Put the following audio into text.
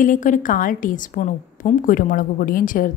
ഇതിലേക്കൊരു 1/4 ടീസ്പൂൺ ഉപ്പും കുരുമുളക് പൊടിയും ചേർത്ത്.